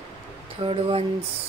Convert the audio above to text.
Third one's.